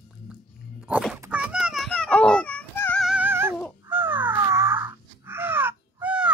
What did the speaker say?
Oh.